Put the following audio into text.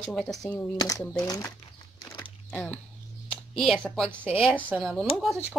Vai estar sem o imã também. Ah. E essa pode ser essa, Ana Lu? Não gosta de